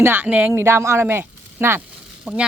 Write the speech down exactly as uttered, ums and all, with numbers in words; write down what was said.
น่ะแหนงนี่ดำเอาละแม่นั่นบักใหญ่.